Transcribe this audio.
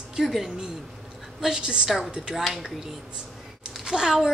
You're gonna need, let's just start with the dry ingredients. Flour.